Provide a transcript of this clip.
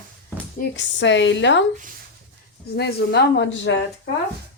XL. Знизу на манжетках.